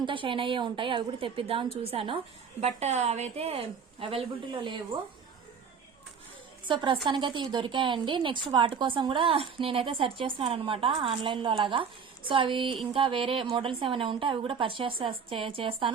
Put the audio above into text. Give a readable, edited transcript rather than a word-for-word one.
ఇంకా షైన్ అయ్యే ఉంటాయి, అవి కూడా తెప్పిద్దామని చూశాను. బట్ అవైతే అవైలబిలిటీలో లేవు. సో ప్రస్తుతానికైతే ఇవి దొరికాయండి. నెక్స్ట్ వాటి కోసం కూడా నేనైతే సెర్చ్ చేస్తున్నాను అనమాట ఆన్లైన్లో అలాగా. సో అవి ఇంకా వేరే మోడల్స్ ఏమైనా ఉంటే అవి కూడా పర్చేస్ చేస్తాను.